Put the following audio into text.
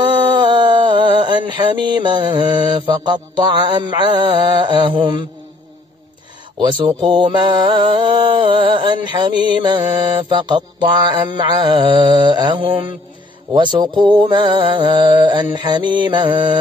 ماء حميما فقطع أمعاءهم. وسقوا ماء حميما فقطع أمعاءهم. وسقوا ماء حميما.